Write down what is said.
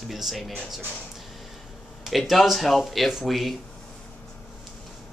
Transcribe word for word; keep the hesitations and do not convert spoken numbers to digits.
To be the same answer. It does help if we